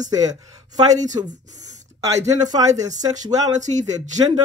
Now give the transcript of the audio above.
They're fighting to identify their sexuality, their gender.